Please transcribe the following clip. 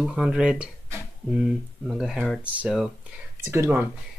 200 megahertz, so it's a good one.